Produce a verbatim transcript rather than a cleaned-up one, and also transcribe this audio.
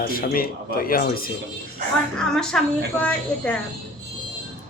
স্বামী তো ইয়া হয়েছে। আমার স্বামী কয় এটা।